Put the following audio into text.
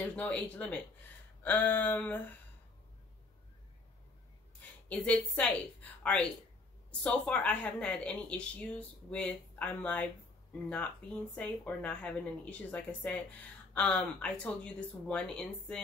There's no age limit. Is it safe? All right. So far, I haven't had any issues with IMLive not being safe or not having any issues. Like I said, I told you this one